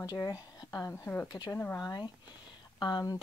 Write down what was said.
Salinger, who wrote Catcher in the Rye.